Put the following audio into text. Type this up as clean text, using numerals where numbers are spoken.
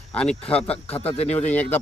आणि खताचं नियोजन एकदा.